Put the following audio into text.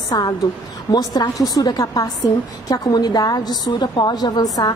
Mostrar que o surdo é capaz, sim, que a comunidade surda pode avançar.